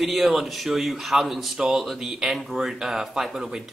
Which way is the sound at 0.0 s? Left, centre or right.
Centre.